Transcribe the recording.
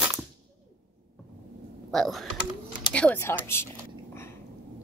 Whoa, that was harsh.